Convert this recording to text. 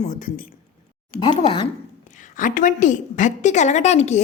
అవుతుంది. భగవాన్ అటువంటి భక్తి కలగడానికి.